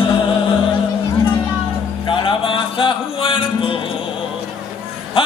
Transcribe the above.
Calabaza huerto.